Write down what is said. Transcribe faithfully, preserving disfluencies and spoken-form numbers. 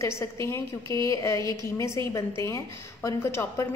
कर सकते हैं क्योंकि ये कीमे से ही बनते हैं और इनको चॉपर में।